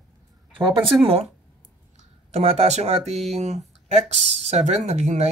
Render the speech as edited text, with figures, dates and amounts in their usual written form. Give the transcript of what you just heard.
So, mapapansin mo, tumataas yung ating x, 7, naging 9.